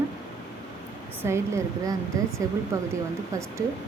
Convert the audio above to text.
சைடில் இருக்கிற அந்த செவுள் பகுதியை வந்து ஃபஸ்ட்டு.